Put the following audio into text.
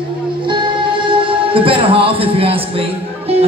The better half, if you ask me.